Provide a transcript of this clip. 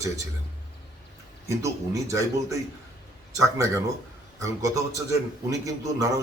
চেয়েছিলেন। কিন্তু উনি যাই বলতেই চাক না কেন, এখন কথা হচ্ছে যে উনি কিন্তু নানান।